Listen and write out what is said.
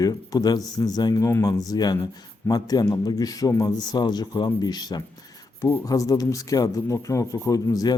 Bu da sizin zengin olmanızı, yani maddi anlamda güçlü olmanızı sağlayacak olan bir işlem. Bu hazırladığımız kağıdı nokta nokta koyduğumuz yer.